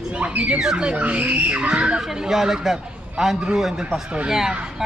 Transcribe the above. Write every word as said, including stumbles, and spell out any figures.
Did you put like names? Yeah, like that. Andrew and then Pastor Ray. Yeah.